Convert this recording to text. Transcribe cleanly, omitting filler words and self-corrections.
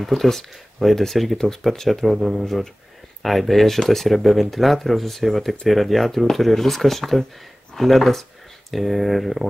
Lemputis, laidas irgi toks pat čia atrodo, nu, žodžiu. Ai, beje, šitas yra be ventiliatoriaus, jisai va tik tai radiatorių turi ir viskas šitą ledas. O.